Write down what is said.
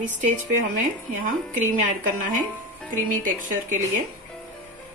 इस स्टेज पे हमें यहाँ क्रीम ऐड करना है क्रीमी टेक्सचर के लिए।